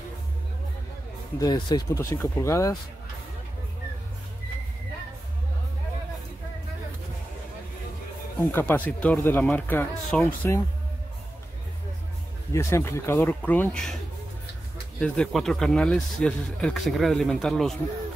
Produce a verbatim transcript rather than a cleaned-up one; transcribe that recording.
De seis punto cinco pulgadas. Un capacitor de la marca Soundstream. Y ese amplificador Crunch es de cuatro canales y es el que se encarga de alimentar los